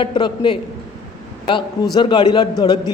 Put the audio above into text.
ट्रकने या क्रुझर गाडीला धडक दिली.